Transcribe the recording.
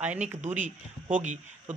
आयनिक दूरी होगी। तो।